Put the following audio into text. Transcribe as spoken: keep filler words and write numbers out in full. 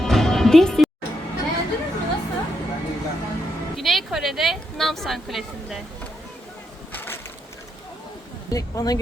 This is Beğendiniz mi? Nasıl? Güney Kore'de Namsan Kulesi'nde. Bana.